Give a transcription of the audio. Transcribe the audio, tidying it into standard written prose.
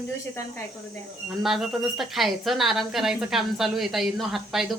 दिवस येताना काय करू द्या. आणि माझं तर नुसतं खायचं आणि आराम करायचं काम चालू आहे ताईंनो, हातपाय.